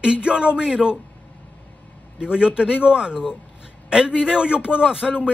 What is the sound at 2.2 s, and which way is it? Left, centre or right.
Speech, right.